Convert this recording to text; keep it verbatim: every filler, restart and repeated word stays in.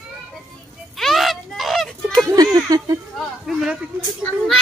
Malapit dito.